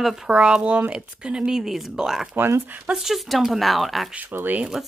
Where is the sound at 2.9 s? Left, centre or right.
Centre.